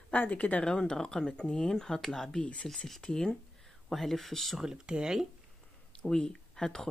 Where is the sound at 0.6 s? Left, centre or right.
Left.